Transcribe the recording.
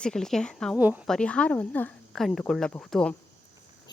ನಾವು ಪರಿಹಾರವನ್ನು ಕಂಡುಕೊಳ್ಳಬಹುದು.